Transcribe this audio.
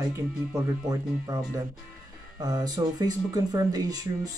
In people reporting problem. So Facebook confirmed the issues.